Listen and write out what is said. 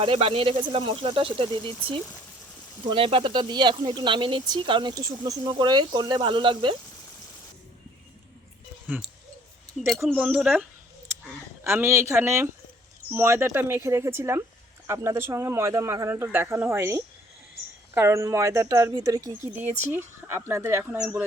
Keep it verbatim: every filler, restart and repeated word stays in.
আরে বানিয়ে রেখেছিলাম মশলাটা, সেটা দিয়ে দিচ্ছি। ধনে পাতাটা দিয়ে এখন একটু নামিয়ে নিচ্ছি, কারণ একটু শুকনো শুকনো করে করলে ভালো লাগবে। দেখুন বন্ধুরা, আমি এখানে ময়দাটা মেখে রেখেছিলাম। আপনাদের সঙ্গে ময়দা মাখানোটা দেখানো হয়নি, কারণ ময়দাটার ভিতরে কি কি দিয়েছি আপনাদের এখন আমি বলে।